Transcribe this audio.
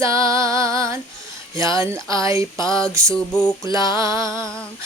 Yan ay pagsubok lang.